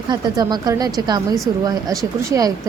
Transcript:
खात्यात जमा करण्याचे कामही सुरू आहे, असे कृषी आयुक्त.